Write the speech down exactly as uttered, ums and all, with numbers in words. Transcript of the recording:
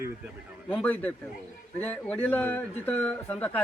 विद्यापीठामध्ये. मुंबई विद्यापीठ. म्हणजे वडील जिथं समजा.